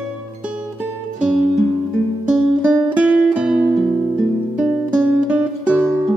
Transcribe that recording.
(no speech)